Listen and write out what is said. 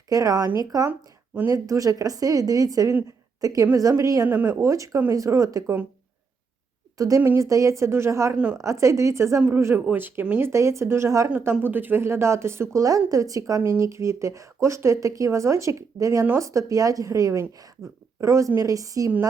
Кераміка. Вони дуже красиві. Дивіться, він такими замріяними очками з ротиком. Туди, мені здається, дуже гарно, а цей, дивіться, замружив очки. Мені здається, дуже гарно там будуть виглядати сукуленти, оці кам'яні квіти. Коштує такий вазончик 95 гривень. В розмірі 7 на